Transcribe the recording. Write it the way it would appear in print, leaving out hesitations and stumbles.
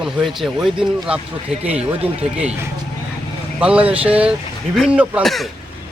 হয়েছে ওই দিন রাত্র থেকেই, ওই দিন থেকেই বাংলাদেশের বিভিন্ন প্রান্তে।